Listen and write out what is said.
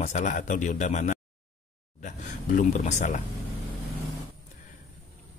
Masalah atau dioda mana sudah belum bermasalah.